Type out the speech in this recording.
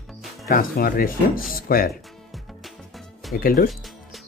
Transformer ratio square equal to.